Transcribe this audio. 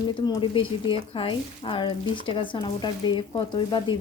এমনিতে মুড়ি বেশি দিয়ে খাই, আর 20 টাকা সোনা বুটা দিয়ে কতই বা দিবে।